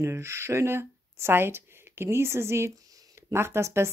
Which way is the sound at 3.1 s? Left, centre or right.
Right.